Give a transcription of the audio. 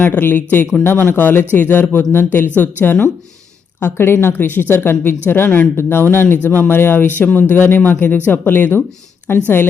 Matter leak చేయకుండా మన college చేజారిపోతుందని తెలిసి వచ్చాను. అక్కడే నాకు రిషి సార్ కనిపించారు అని అంటుంది. అవునా, నిజమా? మరి ఆ విషయం ముందుగానే మాకెందుకు చెప్పలేదు అని.